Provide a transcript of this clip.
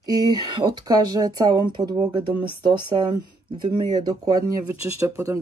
I odkażę całą podłogę domestosem, wymyję dokładnie, wyczyszczę potem.